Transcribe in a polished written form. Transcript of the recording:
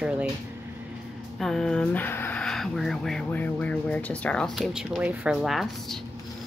Surely. Where to start? I'll save Chip Away for last.